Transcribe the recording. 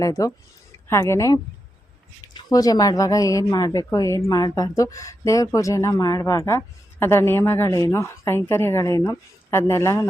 ಒಳ್ಳೆಯದು. ಹಾಗೆಯೇ ಪೂಜೆ ಮಾಡುವಾಗ ಏನು ಮಾಡಬೇಕು, ಏನು ಮಾಡಬಾರ್ದು, ದೇವ್ರ ಪೂಜೆನ ಮಾಡುವಾಗ ಅದರ ನಿಯಮಗಳೇನು, ಕೈಂಕರ್ಯಗಳೇನು, ಅದನ್ನೆಲ್ಲ.